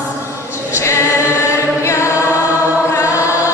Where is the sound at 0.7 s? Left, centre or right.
Left.